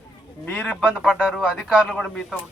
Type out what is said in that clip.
మీరు ఇబ్బంది పడ్డారు, అధికారులు కూడా మీతో.